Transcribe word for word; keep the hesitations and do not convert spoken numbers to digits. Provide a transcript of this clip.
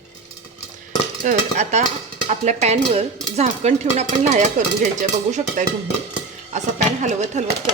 तर आता आपल्या पॅनवर झाकण ठेवून आपण लाह्या करून घ्यायच्या. बघू शकताय तुम्ही, असा पॅन हलवत हलवत.